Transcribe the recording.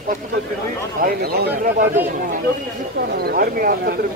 పరిస్థితి వచ్చింది. ఆయన సికింద్రాబాదు ఆర్మీ ఆసుపత్రికి.